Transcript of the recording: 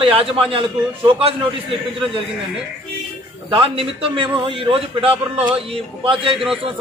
యాజమాన్యాలకు show cause నోటీసులు ఇప్పించడం జరిగిందండి. దాని నిమిత్తం మేము ఈ రోజు పిఠాపురంలో ఈ ఉపాధ్యాయ దినోత్సవం.